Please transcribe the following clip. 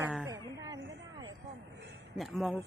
แสงมันได้มันก็ได้อะกล้อง เนี่ยมอง